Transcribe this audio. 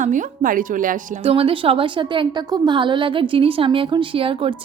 আমিও বাড়ি চলে আসলাম। তোমাদের সবার সাথে একটা খুব ভালো লাগার জিনিস আমি এখন শেয়ার করছি।